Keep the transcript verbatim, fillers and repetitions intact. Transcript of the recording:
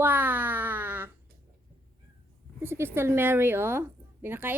Wow! Ito si Crystal Mary, oh. Pinakain.